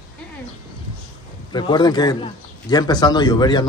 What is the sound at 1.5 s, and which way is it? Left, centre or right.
Speech, centre.